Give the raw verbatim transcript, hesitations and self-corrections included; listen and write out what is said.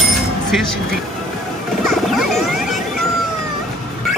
精神的。